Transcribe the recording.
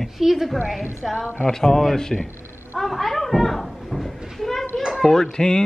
She's a gray, so. How tall is she? I don't know. She must be like 14?